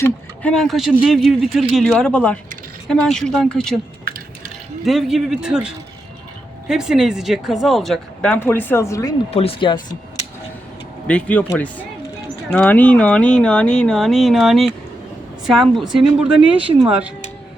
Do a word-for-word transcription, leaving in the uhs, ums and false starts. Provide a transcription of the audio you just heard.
Hemen kaçın, dev gibi bir tır geliyor arabalar. Hemen şuradan kaçın. Dev gibi bir tır. Hepsini ezecek, kaza olacak. Ben polisi hazırlayayım mı? Polis gelsin. Bekliyor polis. Nani nani nani nani nani. Sen bu senin burada ne işin var?